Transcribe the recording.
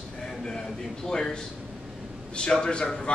And the employers. The shelters are provided.